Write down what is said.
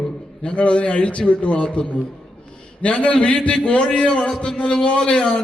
ഞങ്ങളതിനെ അഴിച്ചു വിട്ട് വളർത്തുന്നത്. ഞങ്ങൾ വീട്ടിൽ കോഴിയെ വളർത്തുന്നത് പോലെയാണ്.